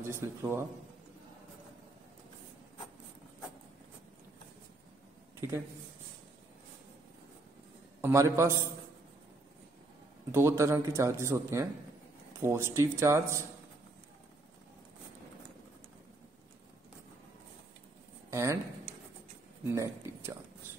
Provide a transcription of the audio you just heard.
लिख लो आप, ठीक है। हमारे पास दो तरह के चार्जेस होते हैं, positive charge and negative charge.